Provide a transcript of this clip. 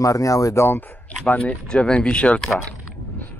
Zmarniały dąb zwany drzewem wisielca.